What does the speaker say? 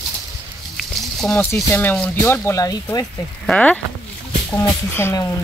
Como si se me hundió el voladito este. ¿Ah? Como si se me hundió.